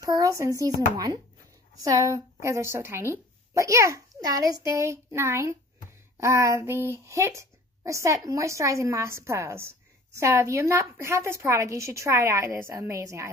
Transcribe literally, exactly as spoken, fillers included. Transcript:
Pearls in season one. So, because they're so tiny. But yeah, that is day nine. Uh, the Hit Reset Moisturizing Mask Pearls. So if you have not had this product, you should try it out. It is amazing. I